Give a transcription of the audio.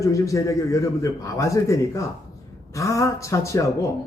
중심 세력이 여러분들 봐왔을 테니까 다 차치하고.